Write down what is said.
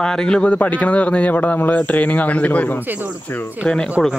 ആരെങ്കിലും ഇപ്പോൾ ഇത് പഠിക്കണമെന്ന് പറഞ്ഞു കഴിഞ്ഞാൽ ഇവിടെ നമ്മൾ ട്രെയിനിങ് അങ്ങനെ എന്തെങ്കിലും കൊടുക്കണം? ട്രെയിനിങ് കൊടുക്കണം.